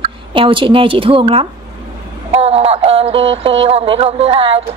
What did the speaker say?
Eo, chị nghe chị thương lắm. Hôm bọn em đi phi hôm đến hôm thứ hai thì.